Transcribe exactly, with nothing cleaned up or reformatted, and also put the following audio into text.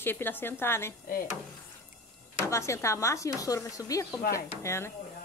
Pra ele assentar, né? É. Vai assentar a massa e o soro vai subir? Como vai. Que é? É, né?